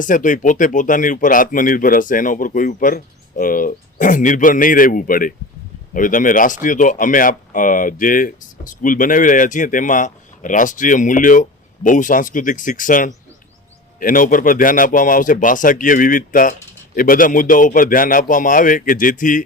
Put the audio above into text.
હશે તો એ પોતે પોતાની ઉપર આત્મનિર્ભર હશે, એના ઉપર કોઈ ઉપર નિર્ભર નહીં રહેવું પડે. હવે તમે રાષ્ટ્રીય, તો અમે જે સ્કૂલ બનાવી રહ્યા છીએ તેમાં રાષ્ટ્રીય મૂલ્યો, બહુ સાંસ્કૃતિક શિક્ષણ, એના ઉપર પણ ધ્યાન આપવામાં આવશે. ભાષાકીય વિવિધતા, એ બધા મુદ્દાઓ પર ધ્યાન આપવામાં આવે કે જેથી.